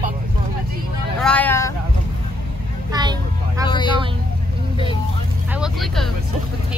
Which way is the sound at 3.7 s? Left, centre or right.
Centre.